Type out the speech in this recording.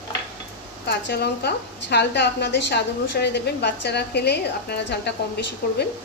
কাঁচা লঙ্কা। ঝালটা আপনাদের স্বাদ অনুসারে দেবেন, বাচ্চারা খেলে আপনারা ঝালটা কম বেশি করবেন।